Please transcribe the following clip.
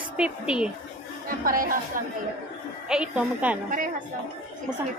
650. Parehas lang kayo. Eh, ito, magkano? Parehas lang. Magkano?